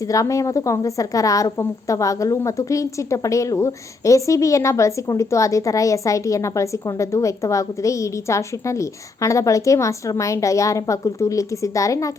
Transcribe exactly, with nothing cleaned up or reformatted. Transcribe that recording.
ಸಿದ್ದರಾಮಯ್ಯ ಮತ್ತು ಕಾಂಗ್ರೆಸ್ ಸರ್ಕಾರ ಆರೋಪ ಮುಕ್ತವಾಗಲು ಮತ್ತು ಕ್ಲೀನ್ ಚಿಟ್ ಪಡೆಯಲು ಎಸಿಬಿಯನ್ನ ಬಳಸಿಕೊಂಡಿತ್ತು. ಅದೇ ಥರ ಎಸ್ಐಟಿಯನ್ನ ಬಳಸಿಕೊಂಡದ್ದು ವ್ಯಕ್ತವಾಗುತ್ತಿದೆ. ಇಡಿ ಚಾರ್ಜ್ಶೀಟ್ನಲ್ಲಿ ಹಣದ ಬಳಕೆ, ಮಾಸ್ಟರ್ ಮೈಂಡ್ ಯಾರೆಂಬ ಕುರಿತು ಉಲ್ಲೇಖಿಸಿದ್ದಾರೆ.